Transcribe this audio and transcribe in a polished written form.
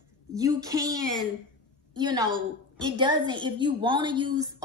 You can, you know, it doesn't, if you want to use